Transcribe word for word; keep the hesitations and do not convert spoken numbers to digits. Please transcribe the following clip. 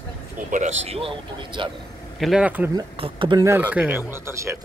Operació autoritzada. قال لي راه قلبنا قبلنا لك. Retireu la targeta.